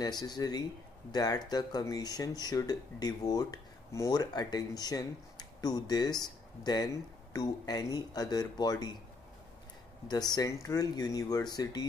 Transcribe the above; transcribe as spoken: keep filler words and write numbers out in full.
Necessary that the Commission should devote more attention to this than to any other body. The Central University.